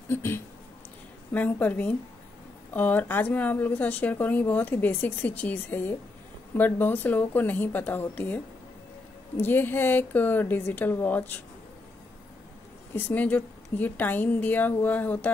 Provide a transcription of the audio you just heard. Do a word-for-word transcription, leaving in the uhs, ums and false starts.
मैं हूं परवीन और आज मैं आप लोगों के साथ शेयर करूंगी, बहुत ही बेसिक सी चीज़ है ये, बट बहुत से लोगों को नहीं पता होती है। ये है एक डिजिटल वॉच। इसमें जो ये टाइम दिया हुआ होता।